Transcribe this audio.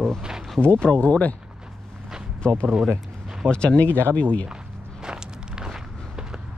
वो रोड है, proper road है और चलने की जगह भी वही है।